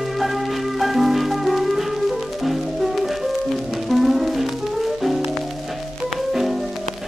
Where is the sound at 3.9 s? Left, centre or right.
Centre.